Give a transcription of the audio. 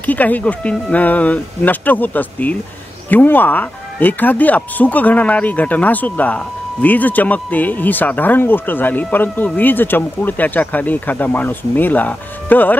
काही गोष्टी नष्ट होत असतील किंवा एखादी आपसूक घडणारी घटनासुद्धा, वीज चमकते ही साधारण गोष्ट झाली, परंतु वीज चमकून त्याच्या खाली एखादा माणूस मेला तर.